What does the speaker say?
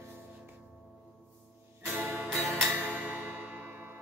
(no speech)